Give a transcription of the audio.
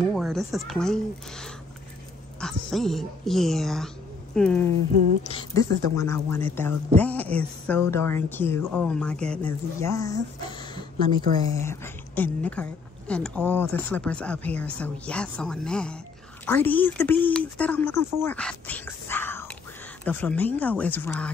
More. This is plain, I think. Yeah. This is the one I wanted though. That is so darn cute. Oh my goodness. Yes. Let me grab in the cart. And all the slippers up here. So yes on that. Are these the beads that I'm looking for? I think so. The flamingo is rocking.